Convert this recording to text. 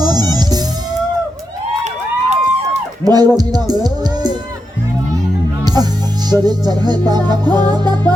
เมื่อยบ่พี่น้องเอ้ย อ่ะสวัสดีจัดให้ตามคำขอ แต่เปิ